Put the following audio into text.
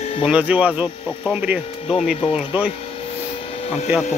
Bună ziua, azi 8 octombrie 2022. Am tăiat un